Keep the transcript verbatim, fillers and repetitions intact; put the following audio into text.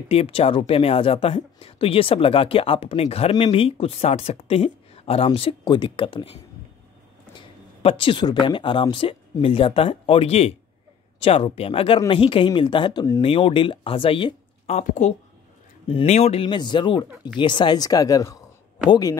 Tape चार रुपये में आ जाता है। तो ये सब लगा के आप अपने घर में भी कुछ साट सकते हैं आराम से, कोई दिक्कत नहीं। पच्चीस रुपये में आराम से मिल जाता है और ये चार रुपये में। अगर नहीं कहीं मिलता है तो नियोडिल आ जाइए, आपको नियोडिल में ज़रूर ये साइज़ का अगर होगी ना।